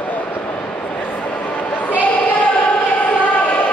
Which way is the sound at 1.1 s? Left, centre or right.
Left.